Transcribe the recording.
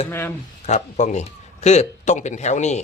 แม่น ครับพวกนี้คือต้องเป็นแถวนี้